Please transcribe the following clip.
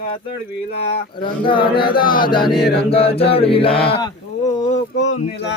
चढविला. रंगाने दादाने रंग चढविला. तो कोण नेला?